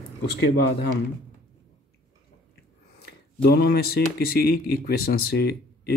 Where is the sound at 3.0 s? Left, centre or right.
Left.